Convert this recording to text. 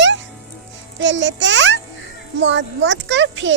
পেলেতে মত মত করে।